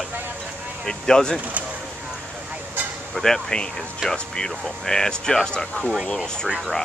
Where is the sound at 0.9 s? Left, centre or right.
Centre.